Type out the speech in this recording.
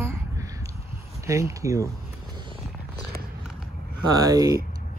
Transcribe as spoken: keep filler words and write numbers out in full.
Thank you. Hi.